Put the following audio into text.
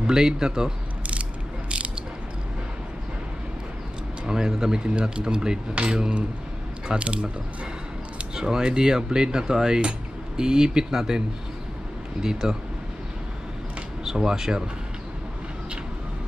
Blade na to. Mamaya gagamitin din natin itong blade, yung cutter na to. So ang idea, ang blade na to ay iipit natin dito sa washer.